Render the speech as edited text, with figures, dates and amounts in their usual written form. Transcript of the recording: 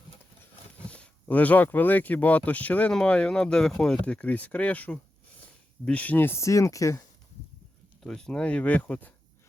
Лежак великий, багато щілин має, вона буде виходити крізь кришу, бічні стінки. Тобто в неї виход.